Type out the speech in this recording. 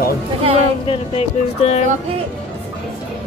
Okay. I'm gonna pick this time. So I picked.